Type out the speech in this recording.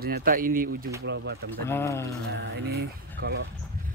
Ternyata ini ujung Pulau Batam tadi. Nah, ini kalau